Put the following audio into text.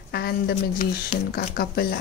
And the magician का couple.